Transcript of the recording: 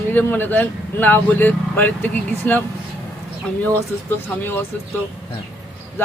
আমি মনে করেন না বলে বাড়ির থেকে গেছিলাম, আমিও অসুস্থ, স্বামীও অসুস্থ। হ্যাঁ।